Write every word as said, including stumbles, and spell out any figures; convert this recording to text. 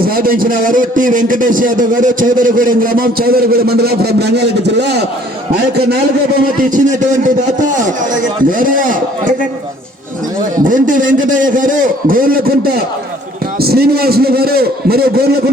సాధించిన వారు టి వెంకటేష్ యాదవ్ గారు, చౌదరిగూడెం గ్రామం, చౌదరిగూడెం మండలం, ఫ్రమ్ రంగారెడ్డి జిల్లా. ఆ యొక్క నాలుగో బహుమతి ఇచ్చినటువంటి దాత గౌరవ గుంటి వెంకటయ్య గారు, గోర్లకుంట శ్రీనివాసులు గారు మరియు గోర్లకుంట.